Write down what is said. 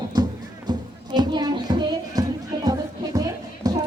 এগিয়ে আসছে দীপ্ত পদক্ষেপে।